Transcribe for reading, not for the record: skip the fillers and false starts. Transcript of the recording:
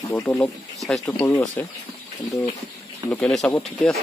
গৰুটো অলপ চাইজটো সৰু আছে, কিন্তু লোকেল হিচাপত ঠিকে আছে।